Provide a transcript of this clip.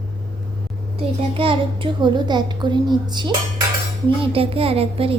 তো এটাকে আর একটু হলুদ অ্যাড করে নিচ্ছি, নিয়ে এটাকে আর একবার।